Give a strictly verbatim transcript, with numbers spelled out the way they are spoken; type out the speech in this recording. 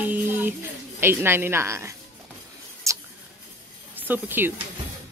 eight ninety-nine. Super cute.